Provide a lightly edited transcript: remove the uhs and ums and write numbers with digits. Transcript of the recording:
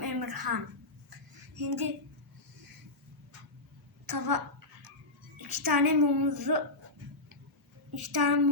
Emirhan. Şimdi tava iki tane mumumuzu iki tane.